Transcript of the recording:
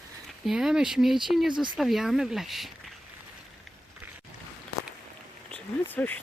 Nie, my śmieci nie zostawiamy w lesie. Czy my coś